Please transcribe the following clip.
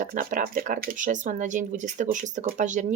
Tak naprawdę karty przesłań na dzień 26 października.